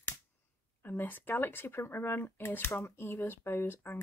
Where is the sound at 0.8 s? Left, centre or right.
Left.